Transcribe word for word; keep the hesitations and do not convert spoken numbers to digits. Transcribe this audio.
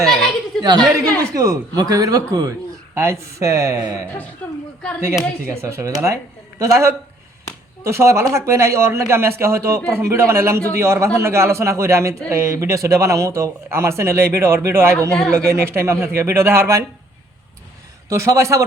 Marigold biscuit. মুখে বকুল। আচ্ছা, ঠিক আছে, ঠিক আছে, অসুবিধা নাই। তো যাই হোক, তো সবাই ভালো থাকবেন। এই ওর নাকি আমি আজকে হয়তো প্রথম ভিডিও বানালাম, যদি ওর বাবার নাকি আলোচনা করে আমি এই ভিডিও সেটা বানাবো। তো আমার চ্যানেলে এই ভিডিও ওর ভিডিও আইবো মহুর লগে, নেক্সট টাইম আপনার থেকে ভিডিও দেখার পান। তো সবাই সাপোর্ট।